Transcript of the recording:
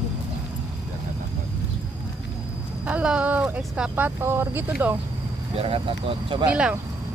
Biar nggak takut. Halo, ekskavator gitu dong. Biar nggak takut. Coba. Bilang.